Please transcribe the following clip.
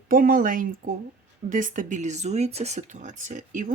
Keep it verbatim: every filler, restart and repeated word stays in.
Помаленьку дестабілізується ситуація. І